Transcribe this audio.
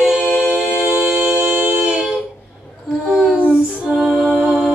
Canção.